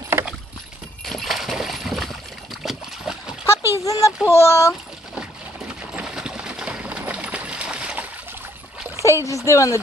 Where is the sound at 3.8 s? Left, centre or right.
Left.